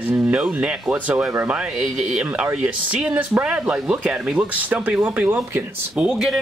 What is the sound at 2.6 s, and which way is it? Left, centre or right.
Speech, centre.